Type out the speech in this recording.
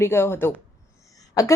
ગયો હતો.